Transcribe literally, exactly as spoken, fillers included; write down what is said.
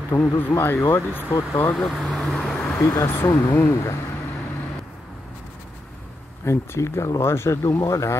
Um dos maiores fotógrafos Pirassununga. Antiga loja do Moraes.